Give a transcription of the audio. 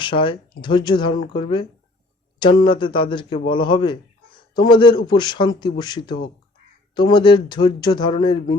আশায় ধৈর্য ধারণ করবে, জান্নাতে তাদেরকে বলা হবে, তোমাদের উপর শান্তি বর্ষিত হোক, তোমাদের ধৈর্য ধারণের।